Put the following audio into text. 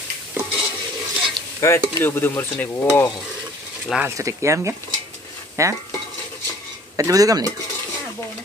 કેટલું બધું મરચું નાખ્યું. ઓહો, લાલ ચટકી કેમ કે હે, એટલું બધું કેમ નહીં?